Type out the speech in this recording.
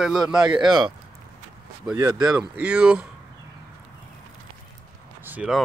That little Nike Air. But yeah, that them ill. Shit, I